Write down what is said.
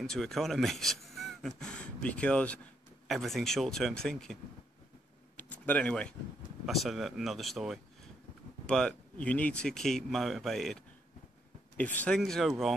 Into economies because everything's short-term thinking. But anyway, that's another story. But you need to keep motivated. If things go wrong,